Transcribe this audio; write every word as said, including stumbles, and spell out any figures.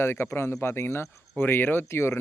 அதுக்கப்புறம் வந்து பார்த்திங்கன்னா ஒரு இருபத்தி ஒரு.